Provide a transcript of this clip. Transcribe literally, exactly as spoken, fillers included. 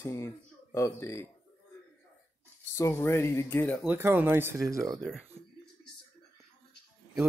Update. So ready to get out. Look how nice it is out there. It